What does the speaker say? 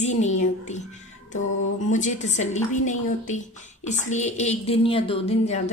नहीं होती, तो मुझे तसल्ली भी नहीं होती, इसलिए एक दिन या 2 दिन ज़्यादा।